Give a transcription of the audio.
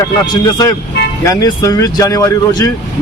एकनाथ शिंदे साहेब यांनी 26 जानेवारी रोजी.